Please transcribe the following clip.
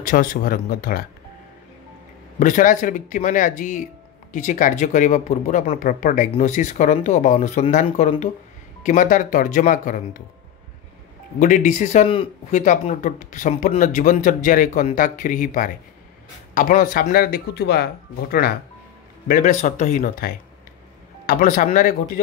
6, ଶୁଭ ରଙ୍ଗ ଧଳା। ବୃଷରାଶିର ବ୍ୟକ୍ତିମାନେ ଆଜି କିଛି କାର୍ଯ୍ୟ କରିବା ପୂର୍ବରୁ ଆପଣ ପ୍ରପର୍ ଡାଇଗ୍ନୋସିସ୍ କରନ୍ତୁ ବା ଅନୁସନ୍ଧାନ କରନ୍ତୁ କିମ୍ବା ତାର ତର୍ଜମା କରନ୍ତୁ। ଗୋଟିଏ ଡିସିସନ୍ ହୁଏତ ଆପଣ ସମ୍ପୂର୍ଣ୍ଣ ଜୀବନଚର୍ଯ୍ୟାରେ ଏକ ଅନ୍ତାକ୍ଷରୀ ହେଇପାରେ। ଆପଣ ସାମ୍ନାରେ ଦେଖୁଥିବା ଘଟଣା ବେଳେବେଳେ ସତ ହେଇନଥାଏ। ଆପଣ ସାମ୍ନାରେ ଘଟି।